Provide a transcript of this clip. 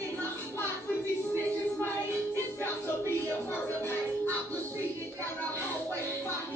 In my spot with these snitches, man. It's about to be a murder, man. I proceeded down the hallway.